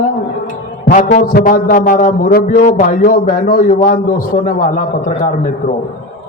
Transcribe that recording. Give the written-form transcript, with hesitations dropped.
ઠાકોર સમાજના મારા મુરબ્બીઓ, ભાઈઓ, બહેનો, યુવાન દોસ્તોને વાલા પત્રકાર મિત્રો.